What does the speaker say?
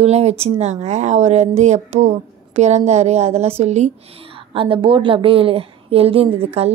இதெல்லாம் வச்சுருந்தாங்க. அவர் வந்து எப்போது பிறந்தார் அதெல்லாம் சொல்லி அந்த போர்டில் அப்படியே எழுதியிருந்தது. கல்.